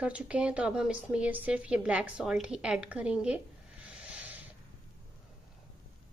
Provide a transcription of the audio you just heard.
कर चुके हैं। तो अब हम इसमें ये सिर्फ ये ब्लैक सॉल्ट ही ऐड करेंगे।